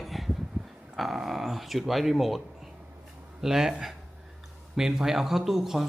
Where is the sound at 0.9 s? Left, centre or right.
Centre.